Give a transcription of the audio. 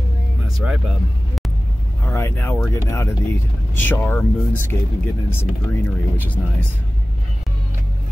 That's right, bub. All right, now we're getting out of the char moonscape and getting into some greenery, which is nice.